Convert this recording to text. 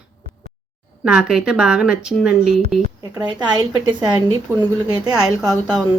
నాకైతే బాగా నచ్చిందండి. ఇక్కడైతే ఆయిల్ పెట్టేసాయండి. పునుగులకైతే ఆయిల్ కాగుతూ ఉంది.